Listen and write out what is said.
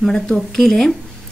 നമ്മുടെ ത്വക്കിലെ